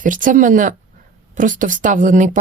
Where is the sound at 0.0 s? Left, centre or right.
Right.